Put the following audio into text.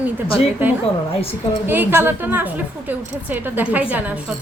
নিতে পারবে, তাই না? কালার, আইসি কালার। এই কালারটা না আসলে ফুটে উঠেছে, এটা দেখাই যায় না।